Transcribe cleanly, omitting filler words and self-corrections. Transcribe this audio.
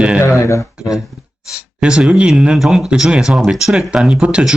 예. PRI가. 네. 그래서 여기 있는 종목들 중에서 매출액단이 버텨주.